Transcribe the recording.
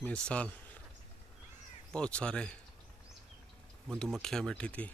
में इस साल बहुत सारे मधुमक्खियां बैठी थी।